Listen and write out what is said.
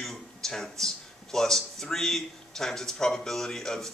2/10 plus 3 times its probability of